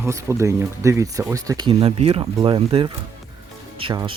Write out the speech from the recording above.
Господиньок. Дивіться, ось такий набір, блендер, чашка.